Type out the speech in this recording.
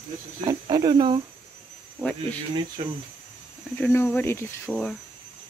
This is it. I don't know what is You need some. I don't know what it is for.